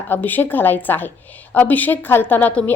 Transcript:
अभिषेक घालायचा आहे. अभिषेक घालताना तुम्ही